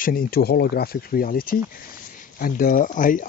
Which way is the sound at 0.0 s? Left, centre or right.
Left.